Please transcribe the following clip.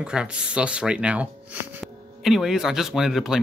Minecraft sus right now. Anyways, I just wanted to play